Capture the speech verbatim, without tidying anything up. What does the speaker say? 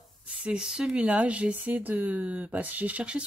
C'est celui-là, j'ai essayé de... Bah, j'ai cherché.